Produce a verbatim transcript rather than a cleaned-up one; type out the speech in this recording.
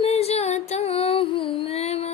जाता हूँ मैं।